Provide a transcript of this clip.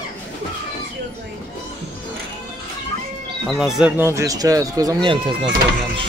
A na zewnątrz jeszcze, tylko zamknięte jest na zewnątrz.